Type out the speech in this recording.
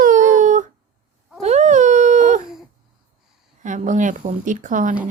หาเบิ่งเนี่ยผมติดคอเนี่ย.